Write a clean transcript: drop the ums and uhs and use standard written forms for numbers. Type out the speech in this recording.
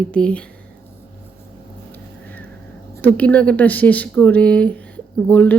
তো কেনাকাটা শেষ করে গোল্ডের।